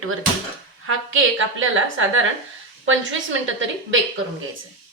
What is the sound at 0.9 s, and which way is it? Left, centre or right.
A woman's voice, right.